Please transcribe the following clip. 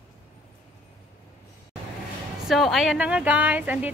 So, ayan na nga guys. Andito